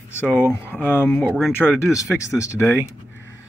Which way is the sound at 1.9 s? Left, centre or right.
Centre.